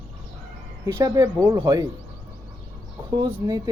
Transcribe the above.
হিসাবে ভুল হয়। খোঁজ নিতে।